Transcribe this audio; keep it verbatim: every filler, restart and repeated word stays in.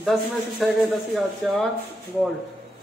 दस में से छह गए दस की घात चार वोल्ट।